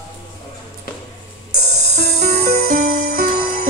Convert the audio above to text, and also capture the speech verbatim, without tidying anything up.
(no speech)